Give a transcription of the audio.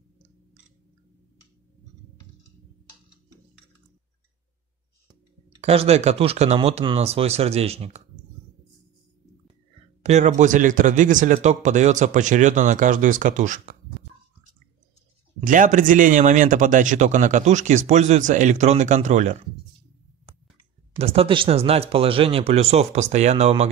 Каждая катушка намотана на свой сердечник. При работе электродвигателя ток подается поочередно на каждую из катушек. Для определения момента подачи тока на катушки используется электронный контроллер. Достаточно знать положение полюсов постоянного магнита.